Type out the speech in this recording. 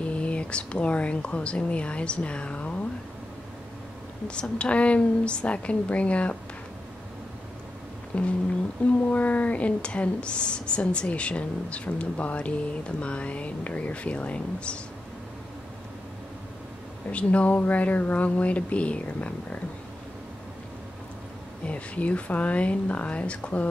Exploring closing the eyes now. And sometimes that can bring up more intense sensations from the body, the mind, or your feelings. There's no right or wrong way to be, remember. If you find the eyes closed,